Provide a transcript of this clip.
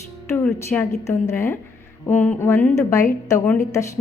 ಎಷ್ಟು ರುಚಿಯಾಗಿತ್ತು ಅಂದರೆ ಒಂದು ಬೈಟ್ ತೊಗೊಂಡಿದ ತಕ್ಷಣ.